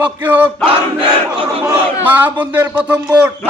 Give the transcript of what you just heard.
পক্ষে হোক, মা বোনদের প্রথম ভোট।